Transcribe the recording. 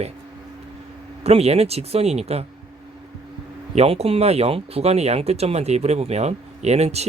그럼 얘는 직선이니까 0,0 구간의 양끝점만 대입을 해보면 얘는 7.